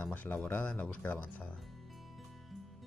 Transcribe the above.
Más elaborada en la búsqueda avanzada.